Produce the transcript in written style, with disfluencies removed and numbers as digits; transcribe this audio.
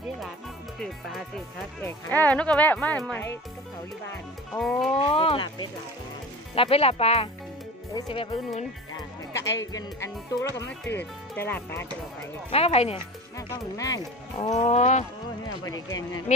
นี่ล่ะ ซื้อปลาซื้อผักเอก เออ หนูก็แวะมา มา ขายกับข้าวอยู่บ้าน โอ้ ลาบเป็ดลาบปลา ลาบเป็ดลาบปลา เอ้ย สิแวะไปอุดหนุน จ้ะ ก็ไอ้อันตู้แล้วก็มาซื้อแต่ลาบปลาจะเราไป มากับไผเนี่ย มากับหมู่นาย โอ้ โอ้ย เฮือบ่ได้แกงเงิน